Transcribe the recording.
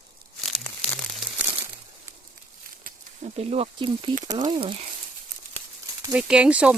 เอาไปลวกจิ้มพริกอร่อยเลย ไปแกงส้ม